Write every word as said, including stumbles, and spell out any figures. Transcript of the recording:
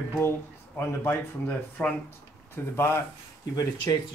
Bolt on the bike from the front to the back. You've got to check.